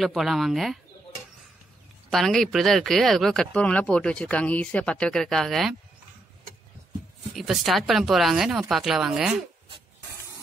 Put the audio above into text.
போலாம் வாங்க. பாருங்க, இப்படிதான் இருக்கு. அதுக்குள்ள கற்பூரம்லாம் போட்டு வச்சிருக்காங்க ஈஸியா பத்த வைக்கிறதுக்காக. இப்ப ஸ்டார்ட் பண்ண போறாங்க, நம்ம பார்க்கலாம் வாங்க.